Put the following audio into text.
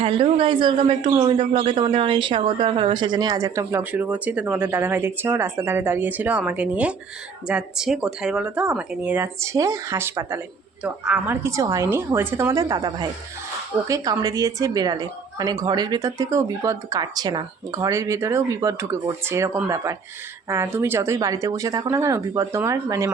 Hello guys, welcome back to Moumita ব্লগে তোমাদের অনেক স্বাগত আর ভালোবাসা জানিয়ে আজ একটা ব্লগ শুরু করছি। তো তোমাদের দাদাভাই দেখছো রাস্তা ধারে দাঁড়িয়েছিল, আমাকে নিয়ে যাচ্ছে কোথায় বলো তো? আমাকে নিয়ে যাচ্ছে হাসপাতালে। তো আমার কিছু হয়নি, হয়েছে তোমাদের দাদাভাই। ওকে কামড়ে দিয়েছে বেড়ালে। মানে ঘরের ভেতর থেকেও বিপদ কাটছে না, ঘরের ভেতরেও বিপদ ঢুকে পড়ছে, এরকম ব্যাপার। তুমি যতই বাড়িতে বসে থাকো না কেন, বিপদ তোমার মানে।